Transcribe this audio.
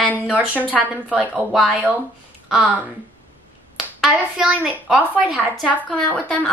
And Nordstrom's had them for like a while. I have a feeling that Off-White had to have come out with them.